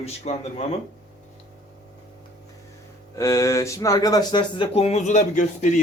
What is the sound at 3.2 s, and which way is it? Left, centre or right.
Speech, centre.